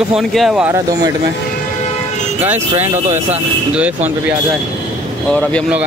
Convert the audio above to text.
Phone किया है, वो आ रहा है 2 मिनट में। गाइस फ्रेंड हो तो ऐसा जो एक फ़ोन पे भी आ जाए। और अभी हम लोग।